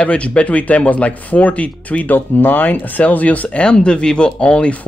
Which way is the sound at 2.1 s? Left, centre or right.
Left.